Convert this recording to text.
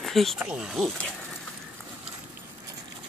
Kriegt.